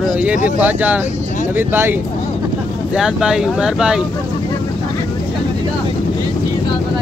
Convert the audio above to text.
ये भी ख्वाजा नवीद भाई, ज़ैद भाई, उमर भाई।